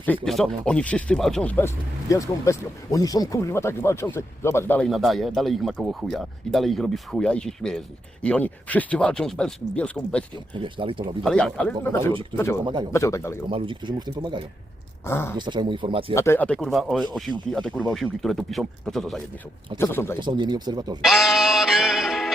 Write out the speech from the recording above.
Ty, wiesz co? Oni wszyscy walczą z bielską bestią. Oni są kurwa tak walczący. Zobacz, dalej nadaje, dalej ich ma koło chuja i dalej ich robi w chuja i się śmieje z nich. I oni wszyscy walczą z bielską bestią. No wiesz, dalej to robi. Ale jak? Ale dlaczego? Bo ma ludzi, którzy mu Dlaczego? pomagają. Bo Dlaczego tak dalej robi? ma ludzi, którzy mu w tym pomagają. Dostarczają mu informacje. A te kurwa osiłki, które tu piszą, to co to za jedni są? Co to są za jedni? To są niemi obserwatorzy.